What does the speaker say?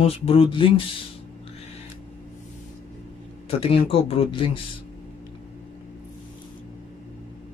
Broodlings. Sa tingin ko, broodlings.